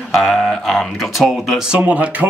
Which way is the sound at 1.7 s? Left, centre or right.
Right.